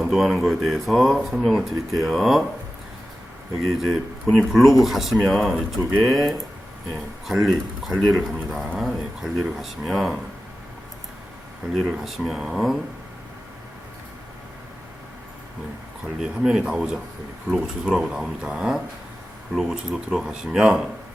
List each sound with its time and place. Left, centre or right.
0.0 s speech: centre
3.6 s speech: centre
11.7 s speech: centre
16.1 s speech: centre